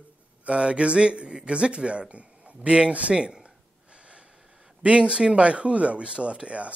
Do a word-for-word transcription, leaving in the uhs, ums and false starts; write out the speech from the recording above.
uh, gesicht werden, being seen. Being seen by who, though, we still have to ask.